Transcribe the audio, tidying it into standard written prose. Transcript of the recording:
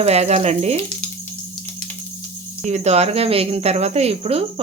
వేగాలండి. ఇవి దోరగా వేగిన తర్వాత ఇప్పుడు